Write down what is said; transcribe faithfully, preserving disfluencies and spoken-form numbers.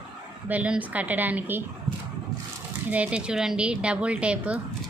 Balloons కట్టడానికి. ఇదైతే చూడండి, డబుల్ టేప్.